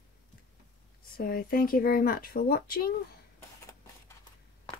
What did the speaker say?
So thank you very much for watching.